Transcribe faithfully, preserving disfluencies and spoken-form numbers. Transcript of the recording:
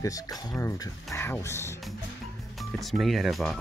This carved house. It's made out of uh,